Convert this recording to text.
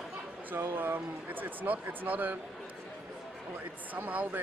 So it's not a, it's somehow.